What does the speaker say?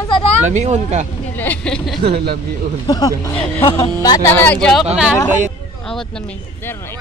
Lamion ka. Lamion. Bata ba joke na. Awat na mi. Dire.